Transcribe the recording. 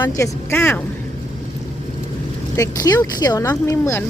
79 แต่เขียวๆ เนาะ ไม่เหมือน